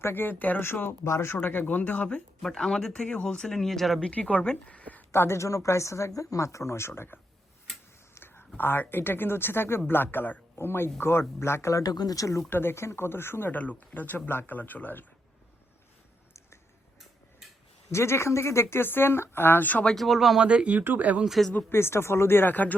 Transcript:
আপনাকে 1300-1200 টাকা গুনতে হবে, বাট আমাদের থেকে হোলসেলে নিয়ে যারা বিক্রি করবেন তাদের জন্য প্রাইসটা থাকবে মাত্র 900 টাকা। আর এটা কিন্তু হচ্ছে থাকবে black colour. Oh my god, black কালারটা কিন্তু হচ্ছে লুকটা দেখেন কত সুন্দর একটা লুক। এটা হচ্ছে ব্ল্যাক কালার চলে আসবে। যে যেখান থেকে দেখতে এসেছেন সবাইকে বলবো আমাদের ইউটিউব এবং ফেসবুক পেজটা ফলো দিয়ে রাখার জন্য।